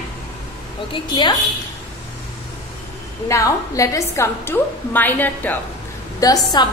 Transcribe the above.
Okay, clear? Now let us come to minor term. The